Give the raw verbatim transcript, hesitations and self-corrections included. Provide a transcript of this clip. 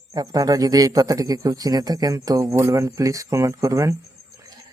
আপনারা যদি এই পাতাটিকে কেউ চিনে থাকেন তো বলবেন, প্লিজ কমেন্ট করবেন।